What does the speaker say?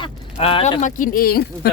ต้องมากินเอง